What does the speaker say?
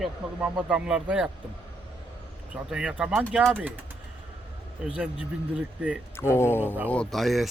Yatmadım ama damlarda yattım. Zaten yatamam ki abi. Özel cibindirikli. Oo, dayı.